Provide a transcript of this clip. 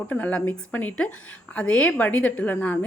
போட்டு நல்லா மிக்ஸ் பண்ணிவிட்டு அதே வடிதட்டில் நான்.